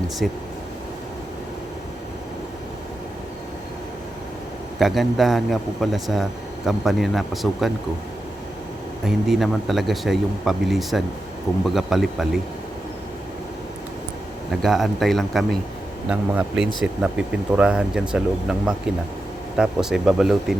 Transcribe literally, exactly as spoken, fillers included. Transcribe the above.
Set. Kagandahan nga po pala sa company na napasukan ko ay hindi naman talaga siya yung pabilisan, kumbaga pali-pali. Nag-aantay lang kami ng mga plain set na pipinturahan dyan sa loob ng makina, tapos ay babalutin.